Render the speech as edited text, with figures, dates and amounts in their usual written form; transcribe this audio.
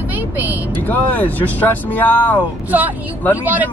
Vaping? Because you're stressing me out. So you bought a